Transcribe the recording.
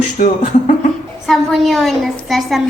Uçtu. Sen pony oyna istersen.